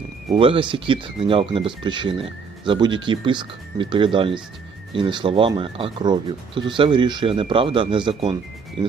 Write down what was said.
У Вегасі кіт не нявкне без причини. За будь-який писк відповідальність. І не словами, а кров'ю. Тут усе вирішує не правда, не закон і не